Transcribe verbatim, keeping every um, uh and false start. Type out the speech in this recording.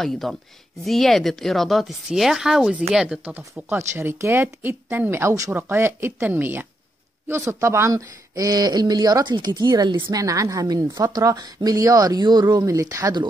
أيضا زيادة إيرادات السياحة وزيادة تدفقات شركات التنمية أو شركاء التنمية. يقصد طبعا المليارات الكتيرة اللي سمعنا عنها من فترة، مليار يورو من الاتحاد.